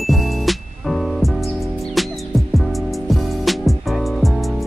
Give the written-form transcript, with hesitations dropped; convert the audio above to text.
(no speech)